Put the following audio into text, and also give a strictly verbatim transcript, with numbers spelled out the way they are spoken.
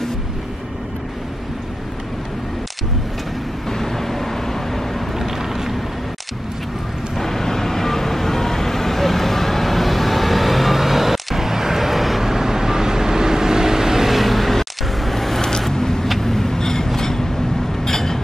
(no speech)